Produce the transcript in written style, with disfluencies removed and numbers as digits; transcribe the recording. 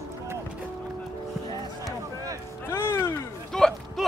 Two. Do it. Do